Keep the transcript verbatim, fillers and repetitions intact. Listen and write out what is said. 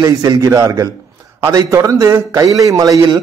செல்கிறார்கள். அதைத் தொடர்ந்து கைலை மலையில்.